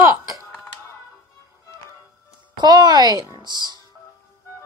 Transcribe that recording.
Coins!